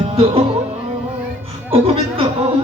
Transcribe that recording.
ও Govinda.